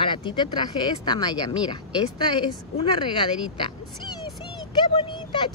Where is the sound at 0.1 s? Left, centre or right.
Centre.